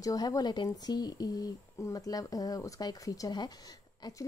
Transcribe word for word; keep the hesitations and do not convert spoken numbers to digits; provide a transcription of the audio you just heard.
जो है वो लेटेंसी मतलब उसका एक फीचर है। एक्चुअली।